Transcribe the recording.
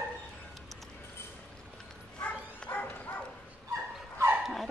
I